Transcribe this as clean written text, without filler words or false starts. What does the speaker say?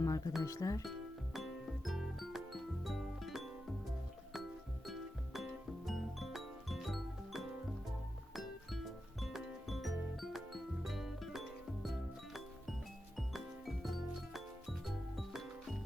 Arkadaşlar.